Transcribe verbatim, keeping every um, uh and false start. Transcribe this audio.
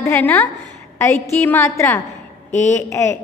है ना, ऐ की मात्रा ए।